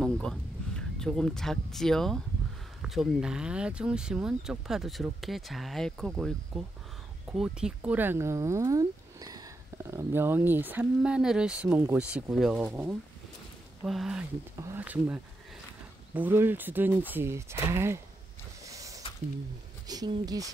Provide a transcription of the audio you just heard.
거 조금 작지요. 좀 나중 심은 쪽파도 저렇게 잘 크고 있고, 그 뒷고랑은 명이 산마늘을 심은 곳이고요. 와, 정말 물을 주든지 잘 신기.